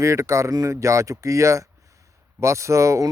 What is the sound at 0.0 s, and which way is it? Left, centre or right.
A man's voice, right.